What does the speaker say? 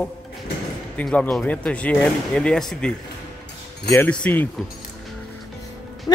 Tem W90 GL LSD GL5.